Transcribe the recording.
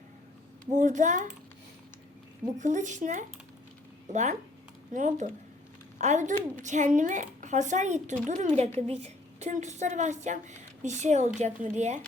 Burada bu kılıç ne? Lan ne oldu? Abi dur, kendime hasar gitti. Durun bir dakika, bir tüm tuşlara basacağım. Bir şey olacak mı diye.